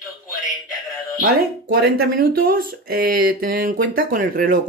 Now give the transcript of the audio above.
40 grados. ¿Vale? 40 minutos, tener en cuenta con el reloj.